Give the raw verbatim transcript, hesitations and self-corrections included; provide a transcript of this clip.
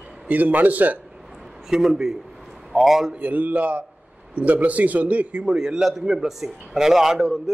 இது மனுஷன், human being, all எல்லா இந்த பிளெஸ்ஸிங்ஸ் வந்து ஹியூமன் எல்லாத்துக்குமே பிளெஸ்ஸிங். அதனால தான் ஆண்டவர் வந்து.